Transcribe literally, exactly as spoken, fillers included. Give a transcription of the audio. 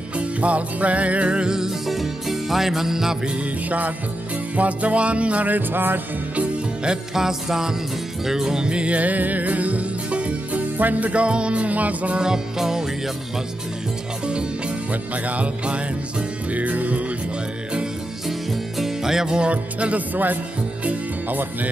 Called Frers. I'm a navvy short, was the one retort it passed on to me heirs. When the going was rough, oh, you must be tough with McAlpine's Fusiliers. I have worked till the sweat, I wasn't.